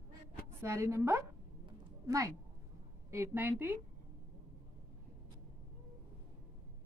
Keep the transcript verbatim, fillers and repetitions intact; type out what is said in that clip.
Saree number nine, eight ninety.